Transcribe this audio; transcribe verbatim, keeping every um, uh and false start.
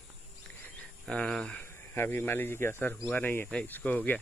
आ, अभी मान लीजिए कि असर हुआ नहीं है, इसको हो गया।